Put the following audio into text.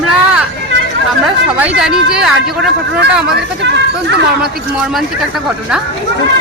আমরা সবাই জানি যে আরজিকরের ঘটনাটা আমাদের কাছে অত্যন্ত মর্মান্তিক একটা ঘটনা।